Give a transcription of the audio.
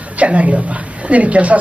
ಚೆನ್ನಾಗಿರಪ್ಪ, ನಿನ್ ಕೆಲಸ.